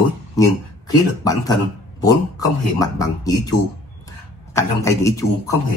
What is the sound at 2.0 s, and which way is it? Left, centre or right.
Speech, centre.